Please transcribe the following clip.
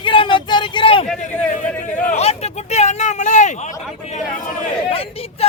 எச்சரிக்கிறோம். ஆட்டுக்குட்டி அண்ணாமலை கண்டித்த.